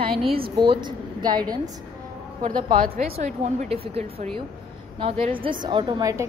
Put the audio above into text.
Chinese both guidance for the pathway, so it won't be difficult for you. Now there is this automatic.